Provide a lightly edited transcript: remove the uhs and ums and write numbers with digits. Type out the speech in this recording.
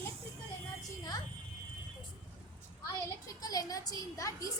Electrical ಎನರ್ಜಿನ, ಆ electrical ಎನರ್ಜಿಯಿಂದ DC.